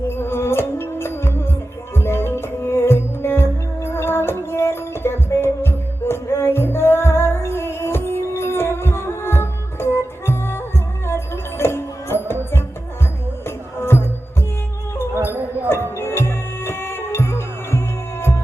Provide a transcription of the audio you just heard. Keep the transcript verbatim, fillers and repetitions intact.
ในคืนหนาวเย็นจะเป็นอุ่นไอเอ้ย จะทำเพื่อเธอทุกสิ่งจะไม่ทอดทิ้ง คนดี